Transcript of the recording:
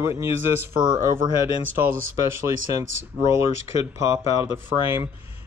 Wouldn't use this for overhead installs, especially since rollers could pop out of the frame.